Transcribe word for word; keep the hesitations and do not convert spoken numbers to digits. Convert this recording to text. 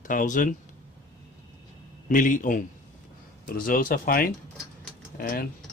thousand milliohm. The results are fine, and.